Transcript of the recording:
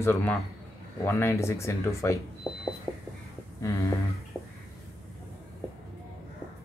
வருமா? 196 into 5.